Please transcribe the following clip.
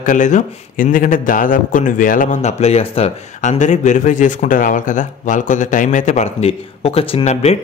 లేదు, ఎందుకంటే దాదాపు కొన్ని వేల మంది అప్లై చేస్తారు. అందరూ వెరిఫై చేసుకుంటూ రావాలి కదా, వాళ్ళకి కొంత టైం అయితే పడుతుంది. ఒక చిన్న అప్డేట్.